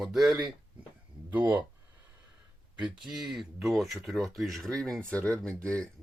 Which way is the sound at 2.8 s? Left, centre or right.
Centre.